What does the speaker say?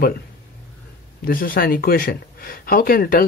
This is an equation. How can you tell